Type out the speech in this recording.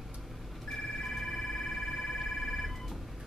(no speech)